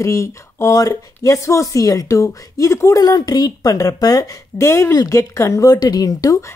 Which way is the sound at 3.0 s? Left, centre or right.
Left.